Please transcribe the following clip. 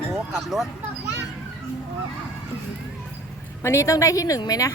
โอ้กลับรถ วันนี้ต้องได้ที่หนึ่งไหมเนี่ย